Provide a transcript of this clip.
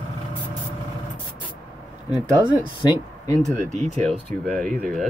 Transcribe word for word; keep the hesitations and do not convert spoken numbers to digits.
And it doesn't sink into the details too bad either.